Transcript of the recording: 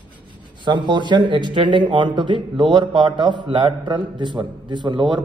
Some portion extending onto the lower part of lateral, this one lower